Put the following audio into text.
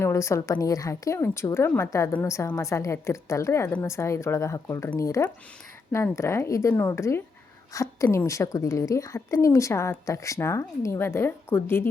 ಒಳಗೆ ಸ್ವಲ್ಪ ನೀರು ಹಾಕಿ ಒಂಚೂರು ಮತ್ತು ಅದನ್ನು ಸಹ ಮಸಾಲೆ ಹತ್ತಿರ್ತಲ್ರಿ, ಅದನ್ನು ಸಹ ಇದ್ರೊಳಗೆ ಹಾಕ್ಕೊಳ್ರಿ ನೀರು. ನಂತರ ಇದು ನೋಡಿರಿ 10 ನಿಮಿಷ ಕುದೀಲಿ ರೀ. 10 ನಿಮಿಷ ಆದ ತಕ್ಷಣ ನೀವು ಅದು ಕುದ್ದಿದ್ದು.